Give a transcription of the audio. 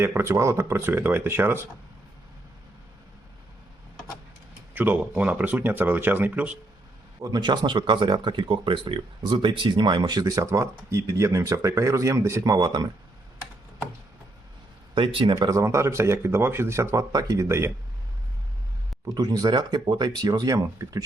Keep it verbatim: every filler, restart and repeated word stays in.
Як працювало, так працює. Давайте ще раз. Чудово, вона присутня, це величезний плюс. Одночасна швидка зарядка кількох пристроїв. З Type-C знімаємо шістдесят ват і під'єднуємося в Type-A роз'єм десятьма ватами. Type-C не перезавантажився, як віддавав шістдесят ват, так і віддає. Потужність зарядки по Type-C роз'єму. Підключ...